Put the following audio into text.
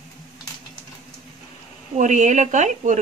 ஒரு ஏலக்காய், ஒரு